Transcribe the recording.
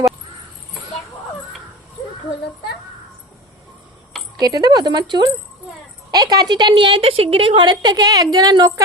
কেটে দেবো তোমার চুল? এই কাঁচিটা নিয়ে আয় তো শিগগিরই ঘরের থেকে, একজনের নখ।